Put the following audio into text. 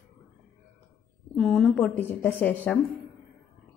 മൂന്നും പൊട്ടിച്ചിട്ട ശേഷം.